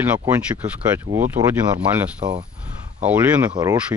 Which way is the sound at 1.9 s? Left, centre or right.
Centre.